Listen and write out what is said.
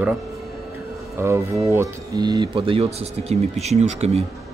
Вот, и подается с такими печенюшками.